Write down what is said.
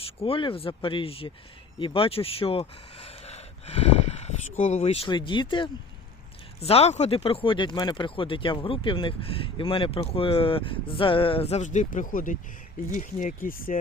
Школі в Запоріжжі і бачу, що в школу вийшли діти. Заходи проходять, в мене приходить, я в групі в них, і в мене завжди приходять їхні якісь.